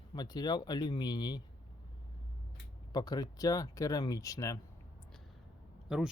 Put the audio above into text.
Матеріал алюміній. Покриття керамічне.